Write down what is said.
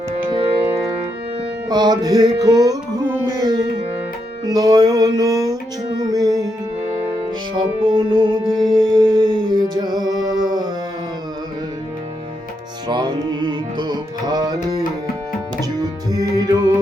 আধেক ঘুমে নয়ন চুমে স্বপ্ন দিয়ে যায়, শ্রান্ত ভালে যুথির।